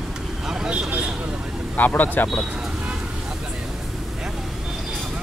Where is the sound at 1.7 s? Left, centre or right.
Left.